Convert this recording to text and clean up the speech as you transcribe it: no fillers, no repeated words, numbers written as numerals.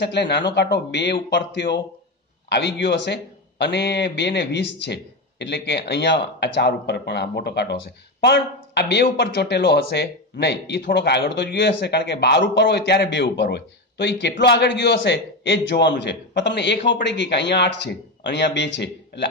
એટલે નાનો કાંટો 2 ઉપરથી આવી ગયો હશે અને 2:20 છે, એટલે કે અહીંયા આ 4 ઉપર પણ આ મોટો કાંટો હશે, પણ આ 2 ઉપર ચોટેલો હશે નહીં, એ થોડોક આગળ તો ગયો હશે, કારણ કે 12 ઉપર હોય ત્યારે 2 ઉપર હોય, તો એ કેટલો આગળ ગયો હશે એ જ જોવાનું છે. પણ તમને એ ખબર પડી ગઈ કે અહીંયા 8 છે, અહીંયા 2 છે, એટલે.